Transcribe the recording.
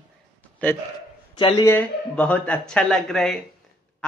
तो चलिए, बहुत अच्छा लग रहा है।